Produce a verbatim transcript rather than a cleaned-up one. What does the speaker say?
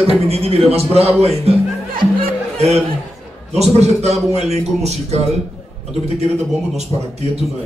Permití bira mas bravo ainda. Um, nos a presentá un elenko musikal, anto mi ta kere ta bon nos para ketu na.